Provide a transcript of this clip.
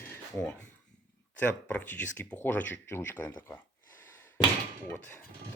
О, це практично похожа, чуть ручка не така. От.